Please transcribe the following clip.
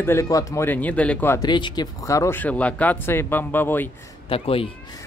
Недалеко от моря, недалеко от речки, в хорошей локации бомбовой такой.